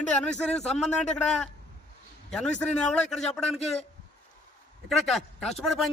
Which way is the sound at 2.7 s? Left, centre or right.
Centre.